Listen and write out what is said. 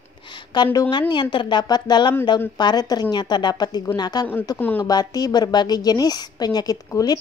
Kandungan yang terdapat dalam daun pare ternyata dapat digunakan untuk mengobati berbagai jenis penyakit kulit.